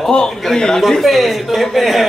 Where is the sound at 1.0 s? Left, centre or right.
Centre.